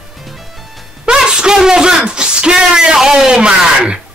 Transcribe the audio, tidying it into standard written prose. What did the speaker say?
That skull wasn't scary at all, man!